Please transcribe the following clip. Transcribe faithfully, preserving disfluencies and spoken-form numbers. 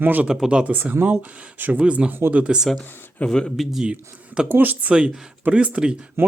Можете подати сигнал, що ви знаходитеся в біді. Також цей пристрій